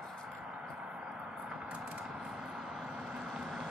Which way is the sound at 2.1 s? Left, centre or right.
Centre.